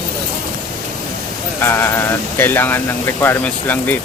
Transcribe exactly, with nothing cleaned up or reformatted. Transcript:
At kailangan ng requirements lang dito.